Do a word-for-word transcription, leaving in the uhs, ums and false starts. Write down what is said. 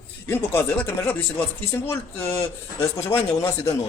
Він показує: електромережа двісті двадцять вісім вольт, е, е, споживання у нас іде нуль.